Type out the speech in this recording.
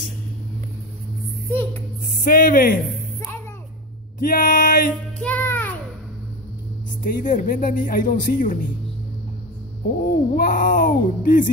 6, 7, 7, Kiai. Kiai. Stay there, bend the knee. I don't see your knee. Oh, wow. This